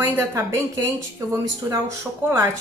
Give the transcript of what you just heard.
Ainda tá bem quente, eu vou misturar o chocolate.